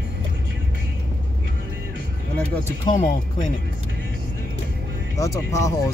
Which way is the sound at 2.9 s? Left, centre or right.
Centre.